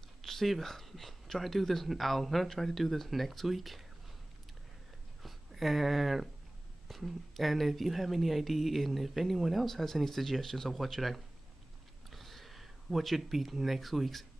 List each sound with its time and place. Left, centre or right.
0.2 s speech: centre
5.2 s speech: centre